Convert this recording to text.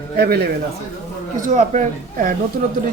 Available আছে। কিছু আপনার নতুন নতুন।